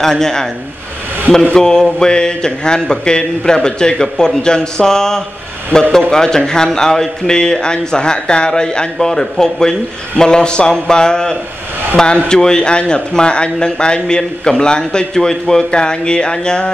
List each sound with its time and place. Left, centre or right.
0.0 s a man's voice: centre
1.5 s a man's voice: centre